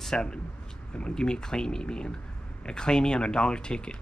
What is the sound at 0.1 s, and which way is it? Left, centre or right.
Speech, left.